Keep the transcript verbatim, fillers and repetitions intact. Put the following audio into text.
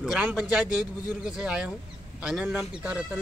ग्राम पंचायत देवद बुजुर्ग से आया हूँ। आनंद राम पिता रतन।